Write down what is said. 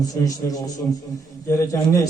Su işleri olsun, gereken neyse.